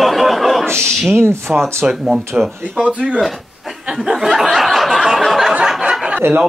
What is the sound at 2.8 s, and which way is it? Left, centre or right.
Speech, right.